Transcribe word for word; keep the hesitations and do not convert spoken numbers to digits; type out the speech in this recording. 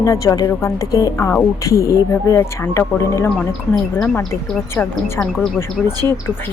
না জলের ওখান থেকে উঠি, এইভাবে আর ছানটা করে নিলাম, অনেকক্ষণ হয়ে গেলাম। আর দেখতে পাচ্ছ একদম ছান করে বসে পড়েছি একটু।